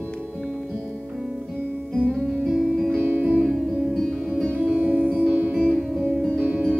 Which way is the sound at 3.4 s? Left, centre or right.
Centre.